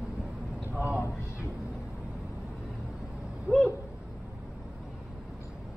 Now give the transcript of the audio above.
Oh, shoot. Woo!